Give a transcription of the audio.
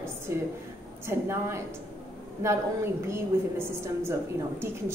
To not only be within the systems of, you know,